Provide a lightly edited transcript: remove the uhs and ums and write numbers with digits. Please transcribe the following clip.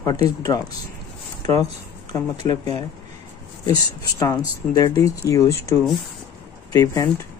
What is drugs? Drugs का मतलब क्या है? A substance that is used to prevent.